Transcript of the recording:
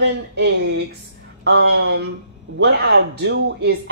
Eggs. What I'll do is